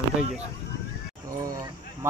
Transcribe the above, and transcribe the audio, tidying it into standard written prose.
થઈ જશે. તો.